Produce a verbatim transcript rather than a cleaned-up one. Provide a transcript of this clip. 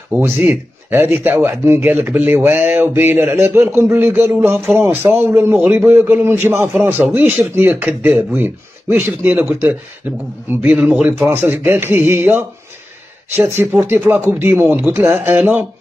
وزيد هذيك تاع واحد من قال لك باللي واو بلال، على بالكم باللي قالوا لها فرنسا ولا المغرب، قالوا نجي مع فرنسا. وين شفتني يا كذاب؟ وين وين شفتني أنا قلت بين المغرب فرنسا؟ قالت لي هي شات supporter في la Coupe du monde، قلت لها أنا.